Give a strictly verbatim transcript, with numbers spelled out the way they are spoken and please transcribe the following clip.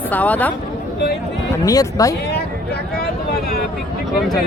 চাওয়া দাম। আর নিয়ত ভাই?